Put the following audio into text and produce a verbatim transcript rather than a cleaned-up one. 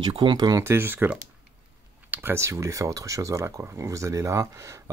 Du coup, on peut monter jusque là. Après, si vous voulez faire autre chose, voilà quoi. Vous allez là.